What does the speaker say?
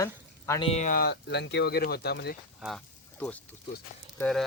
आणि लंके वगैरे होता, म्हणजे हा तोच तोच तोच. तर.